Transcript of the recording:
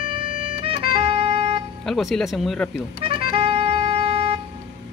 Algo así le hacen muy rápido.